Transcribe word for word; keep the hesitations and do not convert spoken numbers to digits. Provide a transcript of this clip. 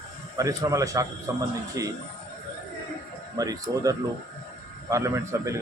పరిశ్రమల శాఖకు సంబంధించి మరి సోదరులు, పార్లమెంట్ సభ్యులు.